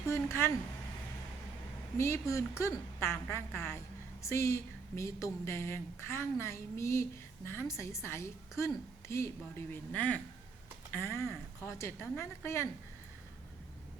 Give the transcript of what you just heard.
ผื่นคัน มีผื่นขึ้นตามร่างกาย 4. มีตุ่มแดงข้างในมีน้ำใส ๆ ขึ้นที่บริเวณหน้า ข้อ 7 แล้วนะนักเรียน